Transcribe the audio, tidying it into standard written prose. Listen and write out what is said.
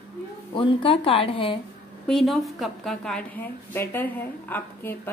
उनका कार्ड है queen of cup का कार्ड है। बेटर है आपके।